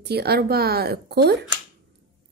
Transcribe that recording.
دي 4 اكور.